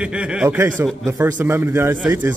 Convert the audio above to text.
Okay, so the First Amendment of the United States is